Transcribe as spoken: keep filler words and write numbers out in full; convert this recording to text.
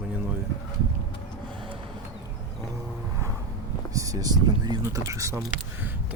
Мені нові. О, з цієї сторони рівно так же само.